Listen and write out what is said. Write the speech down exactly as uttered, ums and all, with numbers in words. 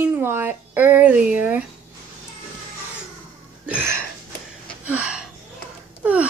Why earlier.